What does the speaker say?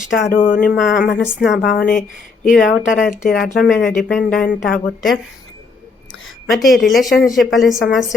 ಅದು ನಿಮ್ಮ ಮನಸ್ಸಿನ ಭಾವನೆ, ನೀವು ಯಾವ ಥರ ಇರ್ತೀರ ಅದರ ಮೇಲೆ ಡಿಪೆಂಡೆಂಟ್ ಆಗುತ್ತೆ. ಮತ್ತು ಈ ರಿಲೇಷನ್ಶಿಪ್ಪಲ್ಲಿ ಸಮಸ್ಯೆ.